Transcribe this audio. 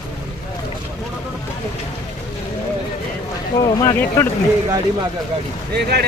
हो, मागे एक थोडं तुम्ही. गाडी माग गाडी.